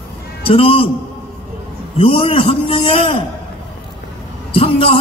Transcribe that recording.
저는 6월 항쟁에 참가한.